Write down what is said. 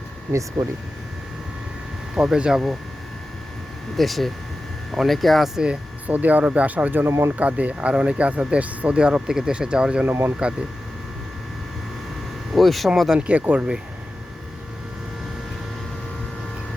Miss করি। কবে যাব দেশে? অনেকে আছে সৌদি আরবে আসার জন্য মন কাঁদে, আর অনেকে আছে সৌদি আরব থেকে দেশে যাওয়ার জন্য মন কাঁদে। ওই সমাধান কে করবে?